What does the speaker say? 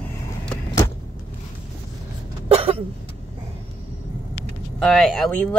Alright, are we